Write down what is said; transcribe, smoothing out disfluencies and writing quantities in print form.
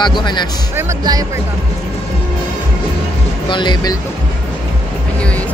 Bago Hanash. Or mag-diaper ka. Ibang level to. Anyways,